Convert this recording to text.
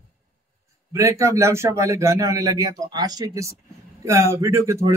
Breakup love शव वाले गाने आने लगे हैं, तो आशिक इस वीडियो के थोड़े।